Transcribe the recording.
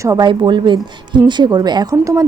সবাই বলবে, হিংসে করবে। এখন তোমার।